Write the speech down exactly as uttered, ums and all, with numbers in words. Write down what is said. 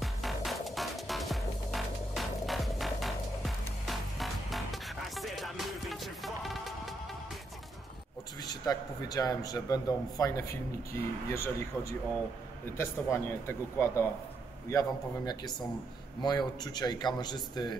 Oczywiście tak jak powiedziałem, że będą fajne filmiki, jeżeli chodzi o testowanie tego quada. Ja Wam powiem, jakie są moje odczucia i kamerzysty.